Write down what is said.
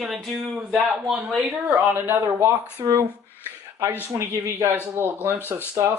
Gonna do that one later on another walkthrough. I just want to give you guys a little glimpse of stuff.